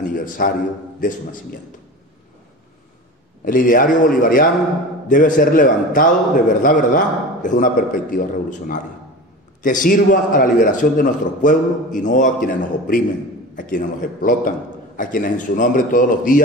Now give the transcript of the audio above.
Aniversario de su nacimiento. El ideario bolivariano debe ser levantado de verdad, verdad, desde una perspectiva revolucionaria, que sirva a la liberación de nuestros pueblos y no a quienes nos oprimen, a quienes nos explotan, a quienes en su nombre todos los días.